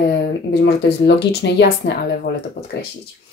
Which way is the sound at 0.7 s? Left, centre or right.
Left.